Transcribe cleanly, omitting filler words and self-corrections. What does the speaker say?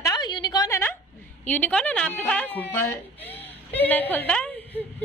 बताओ, यूनिकॉर्न है ना? यूनिकॉर्न है ना आपके पास? खुलता है। नहीं खुलता है।